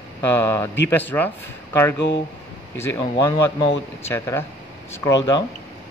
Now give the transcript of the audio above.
Deepest draft, cargo, is it on 1 watt mode, etc. Scroll down.